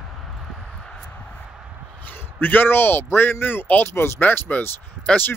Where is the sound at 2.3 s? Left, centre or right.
Left.